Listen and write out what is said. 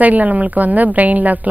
சைடில் நம்மளுக்கு வந்து பிரெயினில்.